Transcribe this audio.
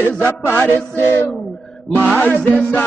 Desapareceu, mas essa